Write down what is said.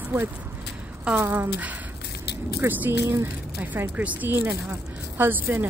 With Christine, my friend Christine and her husband.